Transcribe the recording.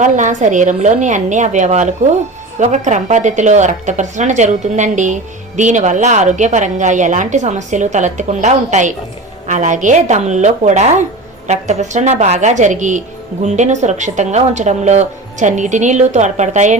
వల్ల శరీరంలోని అన్ని అవయవాలకు ఒక క్రమ పద్ధతిలో రక్త ప్రసరణ జరుగుతుందండి. దీనివల్ల ఆరోగ్యపరంగా ఎలాంటి సమస్యలు తలెత్తకుండా ఉంటాయి. అలాగే ధమనుల్లో కూడా రక్త ప్రసరణ బాగా జరిగి గుండెను సురక్షితంగా ఉంచడంలో చన్నీటి నీళ్లు తోడ్పడతాయి.